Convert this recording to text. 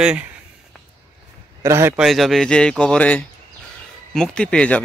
রেহাই পেয়ে যাবে, যে এই কবরে মুক্তি পেয়ে যাবে।